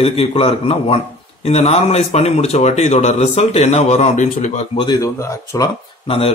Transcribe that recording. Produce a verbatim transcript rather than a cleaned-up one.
எதுக்கு ஈக்குவலா இருக்குன்னா ஒன். இந்த நார்மலைஸ் பண்ணி முடிச்ச வாட்டி இதோட ரிசல்ட் என்ன வரும் அப்படின்னு சொல்லி பார்க்கும்போது இது வந்து ஆக்சுவலா நான் அந்த.